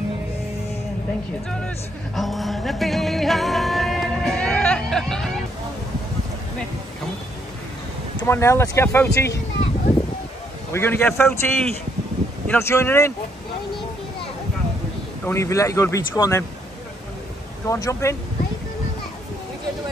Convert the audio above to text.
Thank you. I wanna be high. Come on. Come on, Nell, let's get Foti. We're going to get Foti. You're not joining in? Only if you let you go to the beach. Go on then. Go on, jump in.